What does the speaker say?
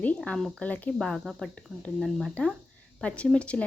ఆ ముక్కలకి బాగా పట్టుకుంటుందన్నమాట. పచ్చిమిర్చిలు.